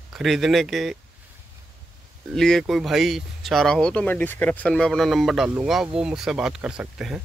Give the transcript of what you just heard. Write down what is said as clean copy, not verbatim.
ख़रीदने के लिए कोई भाई चाह रहा हो तो मैं डिस्क्रिप्शन में अपना नंबर डाल दूँगा, वो मुझसे बात कर सकते हैं।